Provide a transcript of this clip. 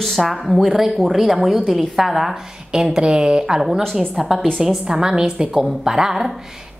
Muy recurrida, muy utilizada entre algunos instapapis e instamamis de comparar.